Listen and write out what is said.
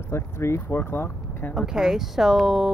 It's like 3, 4 o'clock. Canada Okay, so.